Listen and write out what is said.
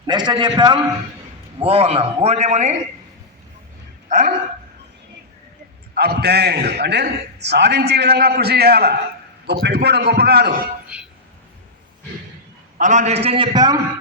Next ఏం చెప్పాం? ఓ అన్నాం. ఓ అంటే ఏమని? అబ్టైన్డ్ అంటే సాధించే విధంగా కృషి చేయాలా, పెట్టుకోవడం గొప్ప కాదు. అలా నెక్స్ట్ ఏం చెప్పాం?